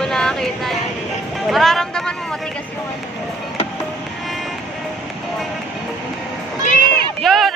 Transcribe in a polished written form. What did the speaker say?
Nakakita yun. Mararamdaman mo matigas yung ano. Yun!